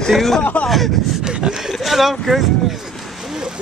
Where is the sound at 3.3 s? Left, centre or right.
Centre.